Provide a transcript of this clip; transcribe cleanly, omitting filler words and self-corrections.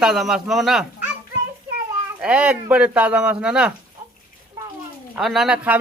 তাজা মাছ মামা না, একবারে তাজা মাছ না না। আর না না খাবি।